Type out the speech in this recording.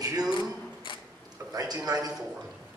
June of 1994.